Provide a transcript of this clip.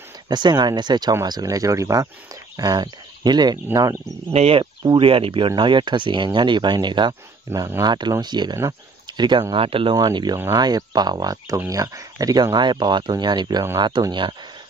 25နဲ့26မှာဆိုရင်လည်းကျွန်တော်ဒီမှာအဲနေ့လေနောက်နှစ်ရက်ပူးတွေကနေပြီးတော့နောက်ရက်ထွက်စင်ရင်ညနေပိုင်းတွေကဒီမှာ5တလုံးရှိရဗျနော်။အဲဒီက5တလုံးကနေပြီးတော့5ရဲ့ပါဝါ3ညအဲဒီက5ရဲ့ပါဝါ3ညနေပြီးတော့5 3ည။